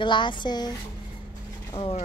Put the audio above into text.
Glace or.